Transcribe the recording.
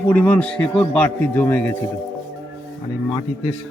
পরিমাণ শেকড় বাড়তি জমে গেছিল, আর এই মাটিতে।